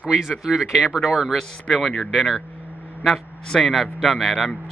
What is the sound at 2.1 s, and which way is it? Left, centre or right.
Speech, centre.